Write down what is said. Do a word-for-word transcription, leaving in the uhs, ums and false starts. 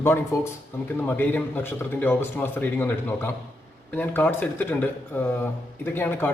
Good morning folks. നമുക്കിന്ന് മകയിരം നക്ഷത്രത്തിന്റെ August മാസത്തെ റീഡിംഗ് ഒന്ന് എടുത്ത് നോക്കാം. അപ്പോൾ ഞാൻ കാർഡ്സ് എടുത്തിട്ടുണ്ട്. ആഹ് ഇതൊക്കെയാണ്.